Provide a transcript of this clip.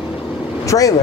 Trailer.